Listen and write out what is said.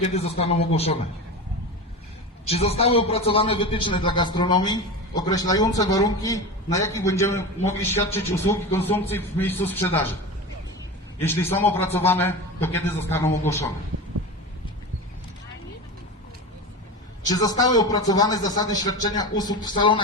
Kiedy zostaną ogłoszone? Czy zostały opracowane wytyczne dla gastronomii określające warunki, na jakich będziemy mogli świadczyć usługi konsumpcji w miejscu sprzedaży? Jeśli są opracowane, to kiedy zostaną ogłoszone? Czy zostały opracowane zasady świadczenia usług w salonach?